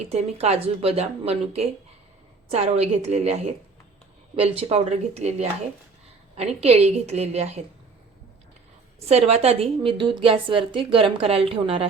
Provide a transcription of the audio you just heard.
इथे मी काजू, बदाम, मनुके, चारोळे घेतलेले आहेत, वेलची पावडर घेतलेली आहे आणि केळी घेतलेली आहेत. सर्वात आधी मी दूध गॅसवरती गरम करायला ठेवणार आहे.